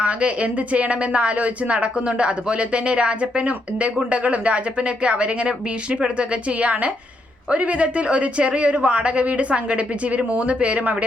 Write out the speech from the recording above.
ആകെ എന്ത് ചെയ്യണമെന്ന് ആലോചിച്ച് നടക്കുന്നുണ്ട്. അതുപോലെ തന്നെ രാജപ്പനും ഗുണ്ടകളും രാജപ്പനൊക്കെ അവരിങ്ങനെ ഭീഷണിപ്പെടുത്തുകയൊക്കെ ചെയ്യാണ്. ഒരു വിധത്തിൽ ഒരു ചെറിയൊരു വാടക വീട് സംഘടിപ്പിച്ച് ഇവർ 3 പേരും അവിടെ